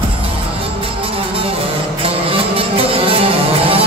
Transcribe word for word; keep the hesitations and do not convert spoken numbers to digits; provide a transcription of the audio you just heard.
(no speech)